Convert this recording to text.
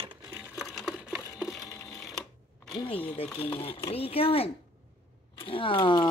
What are you looking at? Where are you going? Oh.